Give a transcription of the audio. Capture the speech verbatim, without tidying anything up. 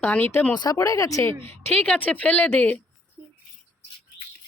পানিতে মশা পড়ে গেছে, ঠিক আছে ফেলে দে।